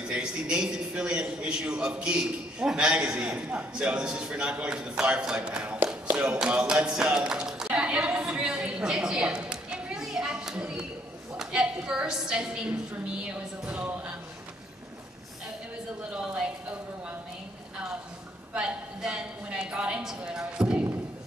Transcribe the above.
It's the Nathan Fillion issue of Geek magazine. So this is for not going to the Firefly panel. So let's. It was really, Did you? It really actually, at first, I think for me it was a little, like overwhelming. But then when I got into it, I was like,